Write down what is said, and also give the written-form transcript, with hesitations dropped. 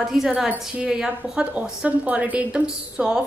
बहुत ही ज़्यादा अच्छी है यार, बहुत ऑसम क्वालिटी, एकदम सॉफ्ट।